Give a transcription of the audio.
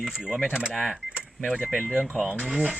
ถือว่าไม่ธรรมดา ไม่ว่าจะเป็นเรื่องของรูป